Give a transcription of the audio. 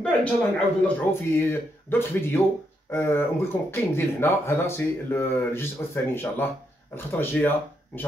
بعد ان شاء الله نعاودوا نرجعوا في d'autres vidéos. نقول لكم قيم ديال هنا، هذا c'est الجزء الثاني ان شاء الله الخطرة الجاية.